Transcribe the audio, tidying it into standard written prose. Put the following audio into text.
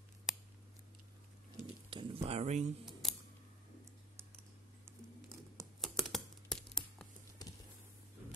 Done wiring.